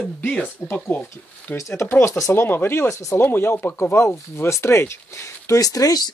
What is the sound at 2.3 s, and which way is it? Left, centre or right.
Speech, left.